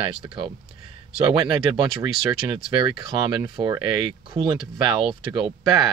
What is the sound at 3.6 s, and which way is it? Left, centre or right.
Speech, right.